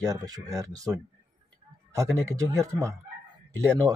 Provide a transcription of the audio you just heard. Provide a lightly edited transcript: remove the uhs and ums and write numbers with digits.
Tiar ba shu her na suiñ. Ha kane ka jinghiar thma, ki lehnoh.